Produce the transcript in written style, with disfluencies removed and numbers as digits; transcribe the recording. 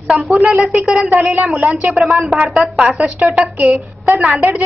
संपूर्ण लसीकरण झालेल्या मुलांचे प्रमाण भारतात 65% तर नांदेड.